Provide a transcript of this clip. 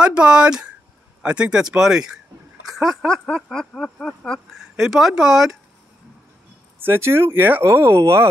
Bud Bud! I think that's Buddy. Hey, Bud Bud! Is that you? Yeah. Oh, wow.